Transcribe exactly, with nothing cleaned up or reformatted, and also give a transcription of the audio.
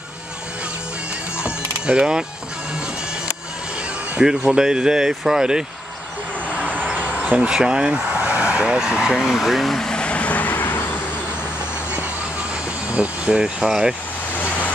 Hi, Don. Beautiful day today, Friday. Sun's shining, grass is turning green. Let's say hi.